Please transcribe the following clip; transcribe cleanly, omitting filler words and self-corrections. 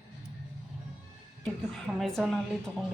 ಇದು ಅಮೆಜಾನ್ನಲ್ಲಿ ತೊಗೊಂಡು.